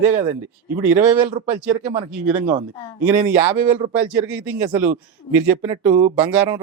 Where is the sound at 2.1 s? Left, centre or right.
Centre.